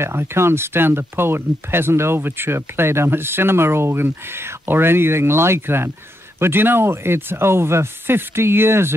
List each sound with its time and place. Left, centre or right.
0.0 s speech: right